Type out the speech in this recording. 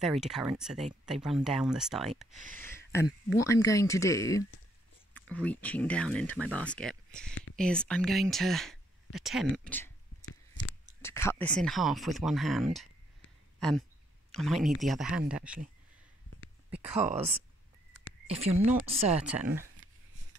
Very decurrent, so they run down the stipe. What I'm going to do, reaching down into my basket, is I'm going to attempt to cut this in half with one hand. I might need the other hand actually, because if you're not certain